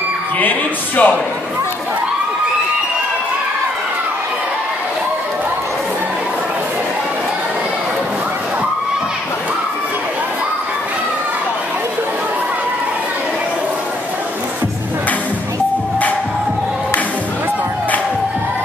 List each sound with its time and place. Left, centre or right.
0.4 s speech: left